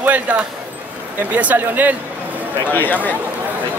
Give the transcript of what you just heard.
Vuelta, empieza Leonel. Tranquilo.